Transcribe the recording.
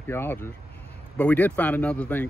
Archaeologist. But we did find another thing.